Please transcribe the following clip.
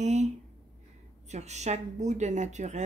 Sur chaque bout de naturel.